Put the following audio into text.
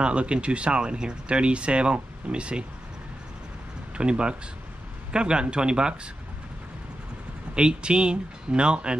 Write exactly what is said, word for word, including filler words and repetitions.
Not looking too solid here. thirty-seven. Let me see. twenty bucks. I've gotten twenty bucks. eighteen. No, and